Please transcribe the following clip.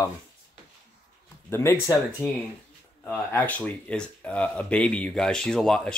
The MiG-17 actually is a baby, you guys. She's a lot.